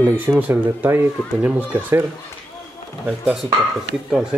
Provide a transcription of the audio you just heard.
Le hicimos el detalle que teníamos que hacer. Ahí está su tapetito al